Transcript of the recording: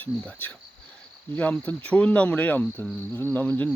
있습니다. 지금 이게 아무튼 좋은 나무래요. 아무튼 무슨 나무인지는.